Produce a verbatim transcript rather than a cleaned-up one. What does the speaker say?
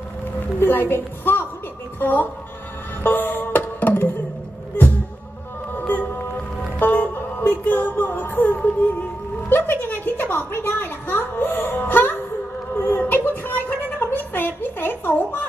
ใครเป็นพ่อของเด็กในท้อง ไม่กล้าบอกค่ะคุณหญิง แล้วเป็นยังไงที่จะบอกไม่ได้ล่ะคะ ฮะ ไอ้ผู้ชายคนนั้นน่ะมันวิเศษวิเศษโสมาก